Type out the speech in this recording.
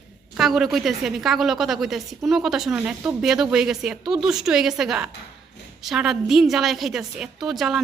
কাগরে কইতাছি আমি, কাগলের কথা কইতাছি, কোনো কথা শোনো না। এত বেদব হয়ে গেছে, এত দুষ্ট হয়ে গেছে গা, সারা দিন জ্বালায় খাইতেছে, এত জ্বালা।